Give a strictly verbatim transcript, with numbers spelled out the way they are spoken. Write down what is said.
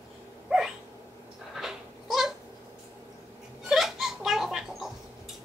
Steven? Gum is not toothpaste.